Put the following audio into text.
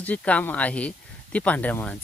जे काम आहे ते पांढऱ्या मुळांचं.